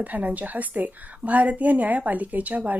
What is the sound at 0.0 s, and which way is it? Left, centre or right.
A woman's voice, right.